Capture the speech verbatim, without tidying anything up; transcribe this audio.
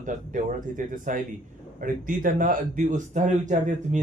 तेवढं तिथे ते सायली आणि ती त्यांना अगदी उत्साहाने विचारते, तुम्ही.